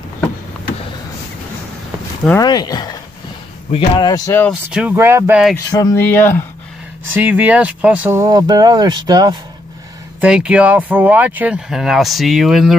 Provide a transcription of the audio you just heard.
All right, we got ourselves two grab bags from the CVS plus a little bit other stuff. Thank you all for watching, and I'll see you in the